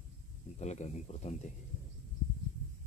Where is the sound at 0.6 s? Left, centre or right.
Left.